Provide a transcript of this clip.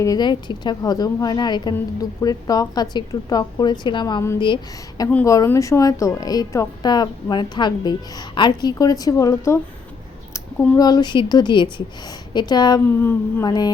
বেড়ে যায়, ঠিকঠাক হজম হয় না। আর এখানে দুপুরে টক আছে, একটু টক করেছিলাম আম দিয়ে। এখন গরমের সময় তো এই টকটা মানে থাকবেই। আর কি করেছি বলো তো, কুমড়ো আলু সিদ্ধ দিয়েছি। এটা মানে।